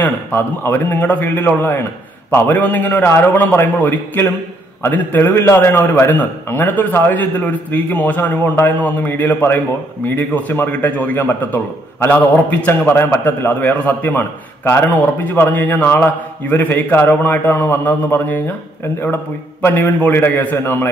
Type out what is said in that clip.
അപ്പൊ അതും അവരും നിങ്ങളുടെ ഫീൽഡിലുള്ളതാണ്. അപ്പൊ അവർ വന്നിങ്ങനെ ഒരു ആരോപണം പറയുമ്പോൾ ഒരിക്കലും അതിന് തെളിവില്ലാതെയാണ് അവർ വരുന്നത്. അങ്ങനത്തെ ഒരു സാഹചര്യത്തിൽ ഒരു സ്ത്രീക്ക് മോശം അനുഭവം ഉണ്ടായെന്ന് വന്ന് മീഡിയയിൽ പറയുമ്പോൾ മീഡിയക്ക് ക്വസ്റ്റ്യൻ മാർക്ക് ഇട്ടേ ചോദിക്കാൻ പറ്റത്തുള്ളൂ, അല്ലാതെ ഉറപ്പിച്ചങ്ങ് പറയാൻ പറ്റത്തില്ല. അത് വേറെ സത്യമാണ്. കാരണം ഉറപ്പിച്ച് പറഞ്ഞു കഴിഞ്ഞാൽ നാളെ ഇവർ ഫേക്ക് ആരോപണമായിട്ടാണ് വന്നതെന്ന് പറഞ്ഞു കഴിഞ്ഞാൽ എവിടെ പോയി? ഇപ്പൊ നിവിൻ പോളിയുടെ കേസ് തന്നെ നമ്മൾ